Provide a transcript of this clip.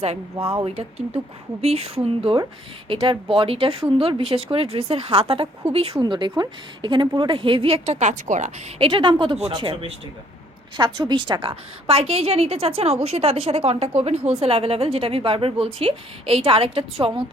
Wow, এটা কিন্তু খুবই সুন্দর। এটার বডিটা সুন্দর, বিশেষ করে ড্রেসের হাতাটা খুবই সুন্দর। দেখুন এখানে পুরোটা হেভি একটা কাজ করা। এটার দাম কত পড়ছে? 720 টাকা। 720 টাকা। পাইকারি যা নিতে চাচ্ছেন অবশ্যই তাদের সাথে কন্ট্যাক্ট করবেন, হোলসেল অ্যাভেলেবেল, যেটা আমি বারবার বলছি। এইটা আরেকটা চমৎকার।